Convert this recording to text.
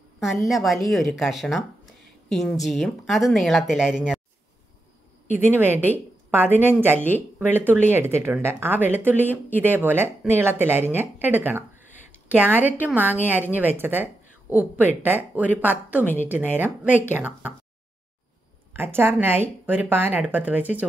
നല്ല വലിയൊരു കഷണം ഇഞ്ചിയും അത് നീളത്തിലരിഞ്ഞത്. ഇതിനു വേണ്ടി 15 അല്ലി വെളുത്തുള്ളിയും എടുത്തിട്ടുണ്ട്. ആ വെളുത്തുള്ളിയും ഇതേപോലെ നീളത്തിലരിഞ്ഞ് എടുക്കണം. ക്യാരറ്റും മാങ്ങയും അരിഞ്ഞ് വെച്ചത് ഉപ്പിട്ട് ഒരു 10 മിനിറ്റ് നേരം വെക്കണം. അച്ചാറിനായി ഒരു പാൻ അടുപ്പത്ത് വെച്ച്.